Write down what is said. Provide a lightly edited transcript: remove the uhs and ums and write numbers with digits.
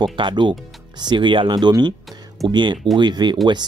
Fè w kado sereyal nan dòmi, oubyen ou reve ou wè.